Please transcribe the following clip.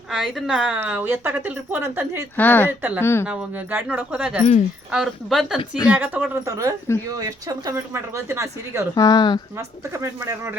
ಇದನ್ನ ಎತ್ತಾಕತ್ತಿಲ್ರಿ ಫೋನ್ ಅಂತಂದ್ ಹೇಳ್ತಲ್ಲ, ನಾವು ಗಾಡಿ ನೋಡಕ್ ಹೋದಾಗ ಅವ್ರು ಬಂತಂತ ಸೀರೆ ಆಗ ತಗೊಂಡ್ರಂತವ್ರು. ಅಯ್ಯೋ, ಎಷ್ಟ್ ಚಂದ ಕಮೆಂಟ್ ಮಾಡ್ರ ಗೊತ್ತಿನ ಆ ಸೀರೆಗೆ ಅವ್ರು. ಮಸ್ತ್ ಕಮೆಂಟ್ ಮಾಡ್ಯಾರ ನೋಡ್ರಿ.